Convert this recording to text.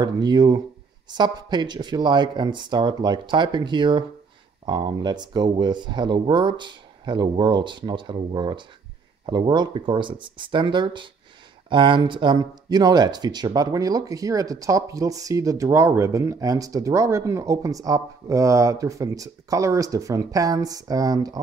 A new sub page if you like, and start like typing here. Let's go with hello world, not hello world, hello world, because it's standard. And you know that feature, but when you look here at the top, you'll see the draw ribbon, and the draw ribbon opens up different colors, different pens, and